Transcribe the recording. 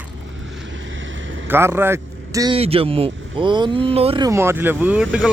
Correct Jammu, ഒന്നൊരു മാറ്റില്ല. വീട്ടുകൾ.